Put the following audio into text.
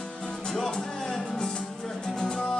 Your hands recognize.